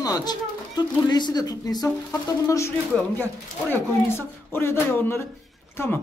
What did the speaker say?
Aç. Tut bu Lay's'i de tut Nisa. Hatta bunları şuraya koyalım. Gel. Oraya koy Nisa. Oraya daya onları. Tamam.